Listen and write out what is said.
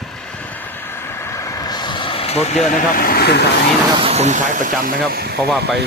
รถเยอะนะครับเส้นทางนี้นะครับ คนใช้ประจำนะครับ เพราะว่าไป